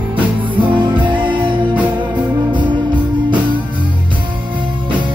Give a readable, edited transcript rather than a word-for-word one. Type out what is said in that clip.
Forever.